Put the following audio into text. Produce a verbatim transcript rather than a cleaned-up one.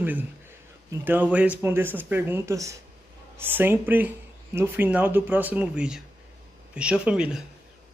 Mesmo. Então eu vou responder essas perguntas sempre no final do próximo vídeo. Fechou, família?